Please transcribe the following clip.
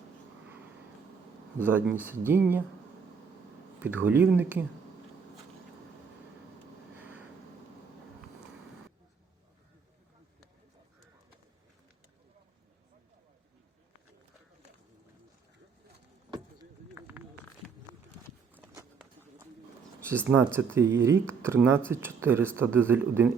Заднє сидіння, підголівники. 16 рік, 13400, дизель 1.